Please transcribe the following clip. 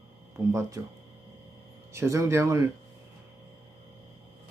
본받죠. 세종대왕을.